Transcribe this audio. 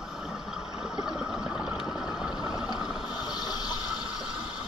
(no speech)